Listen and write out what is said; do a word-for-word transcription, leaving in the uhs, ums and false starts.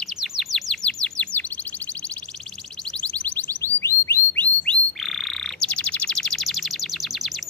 (no speech)